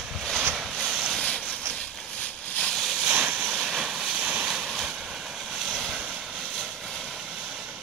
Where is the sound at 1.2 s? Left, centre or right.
Left.